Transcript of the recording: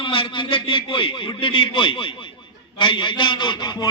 മരത്തിന്റെ teapoy, would teapoy കൈ എല്ലാം.